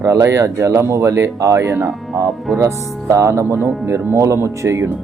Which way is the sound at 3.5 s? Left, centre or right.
Right.